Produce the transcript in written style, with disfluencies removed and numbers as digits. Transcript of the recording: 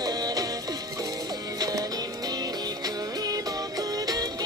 こんなに醜い僕だ。